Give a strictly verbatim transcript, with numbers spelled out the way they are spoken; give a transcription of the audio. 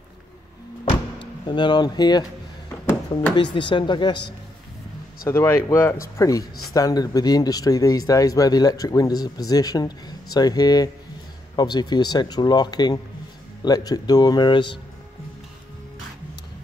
And then on here, from the business end, I guess. So the way it works, pretty standard with the industry these days, where the electric windows are positioned. So here, obviously for your central locking, electric door mirrors.